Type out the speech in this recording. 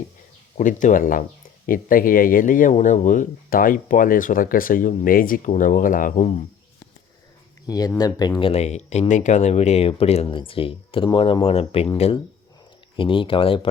குடித்து வரலாம். இத்தகைய எளிய உணவு தாய்ப்பாலை சுரக்க செய்யும் மேஜிக் உணவுகளாகும். என்ன பெண்களே, இன்றைக்கான வீடியோ எப்படி இருந்துச்சு? திருமணமான பெண்கள் இனி கவலைப்பட.